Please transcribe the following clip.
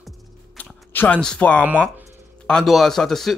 transformer and do all sort of